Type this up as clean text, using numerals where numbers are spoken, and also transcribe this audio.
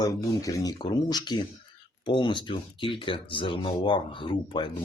В бункерній кормушки повністю тільки зернова група. Я думаю,